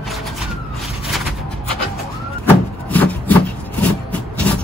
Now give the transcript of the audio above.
(no speech)